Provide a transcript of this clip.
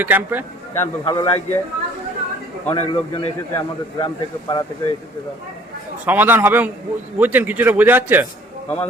ক্যাম্পে? ক্যাম্পে ভালো লাগছে, অনেক লোকজন এসেছে, আমাদের গ্রাম থেকে, পাড়া থেকে এসেছে সব। সমাধান হবে বুঝছেন, কিছুটা বোঝা যাচ্ছে? সমাধান।